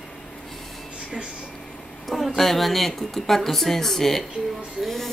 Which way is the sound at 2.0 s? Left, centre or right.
Centre.